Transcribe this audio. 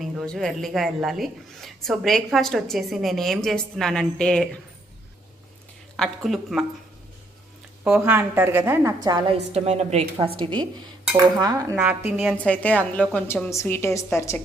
ఈరోజు ఎర్లీగా వెళ్ళాలి. సో బ్రేక్ఫాస్ట్ వచ్చేసి నేను ఏం చేస్తున్నానంటే అటుకులు ఉప్మా, పోహా అంటారు కదా, నాకు చాలా ఇష్టమైన బ్రేక్ఫాస్ట్ ఇది పోహా. నార్త్ ఇండియన్స్ అయితే అందులో కొంచెం స్వీట్ వేస్తారు,